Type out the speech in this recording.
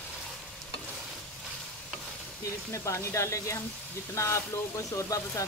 फिर इसमें पानी डालेंगे हम, जितना आप लोगों को शोरबा पसंद।